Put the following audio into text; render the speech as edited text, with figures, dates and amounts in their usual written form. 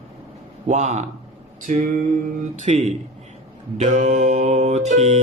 One, two, three โดที